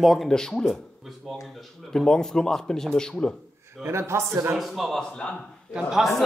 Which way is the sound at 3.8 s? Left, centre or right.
Right.